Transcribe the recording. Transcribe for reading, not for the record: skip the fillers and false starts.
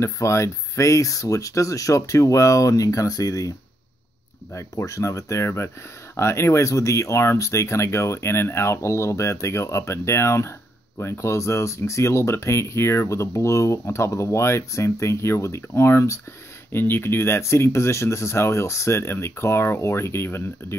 Magnified face, which doesn't show up too well, and you can kind of see the back portion of it there. But anyways, with the arms, they kind of go in and out a little bit. They go up and down. Go ahead and close those. You can see a little bit of paint here with the blue on top of the white. Same thing here with the arms. And you can do that seating position. This is how he'll sit in the car, or he could even do